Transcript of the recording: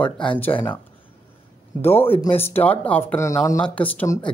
Angina. Though it may start after an unaccustomed